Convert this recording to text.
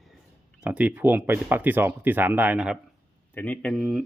ตอนที่พ่วงไปที่ปลั๊กที่2ปลั๊กที่3ได้นะครับแต่นี้เป็น